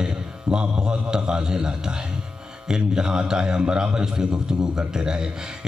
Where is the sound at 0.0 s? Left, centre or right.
Centre.